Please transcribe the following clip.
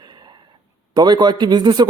তবে কয়েকটি বিজনেসের।